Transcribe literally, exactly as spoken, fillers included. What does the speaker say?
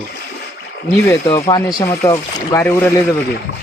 নিবে তো পানির সময় তো গাড়ি উড়ে নিয়ে যাবে কি?